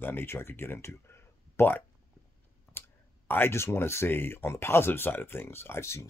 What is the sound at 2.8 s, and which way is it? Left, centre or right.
Clicking, left.